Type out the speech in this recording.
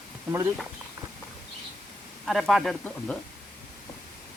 നമ്മളൊരു അരപ്പാട്ടെടുത്തുണ്ട്.